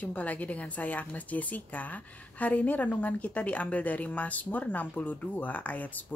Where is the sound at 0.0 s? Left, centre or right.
Left.